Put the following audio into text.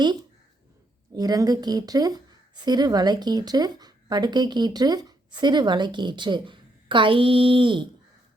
இறங்கு கீற்று, சிறு வளைக்கீற்று, படுக்கை கீற்று, சிறு வளைக்கீற்று. கை.